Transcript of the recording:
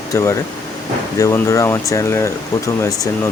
উঠতে পারে। যে বন্ধুরা আমার চ্যানেলে প্রথম এসছেন।